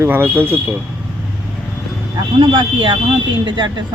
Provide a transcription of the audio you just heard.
ভালো চলছে তো? এখনো বাকি, এখনো তিনটে চারটে।